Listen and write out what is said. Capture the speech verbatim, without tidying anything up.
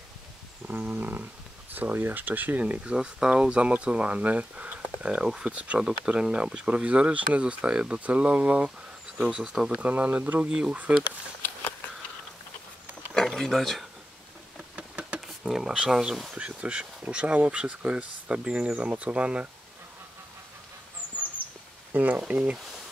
Co jeszcze? Silnik został zamocowany. Uchwyt z przodu, który miał być prowizoryczny, zostaje docelowo. Z tyłu został wykonany drugi uchwyt. Jak widać, nie ma szans, żeby tu się coś ruszało. Wszystko jest stabilnie zamocowane. No i